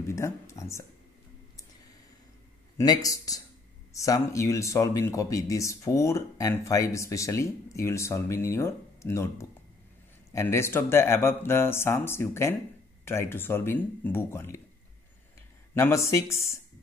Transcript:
Be the answer. Next sum you will solve in copy. This 4 and 5 especially you will solve in your notebook, and rest of the above the sums you can try to solve in book only. Number 6.